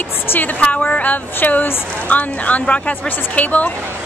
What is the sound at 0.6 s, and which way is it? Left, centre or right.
A woman's voice, left.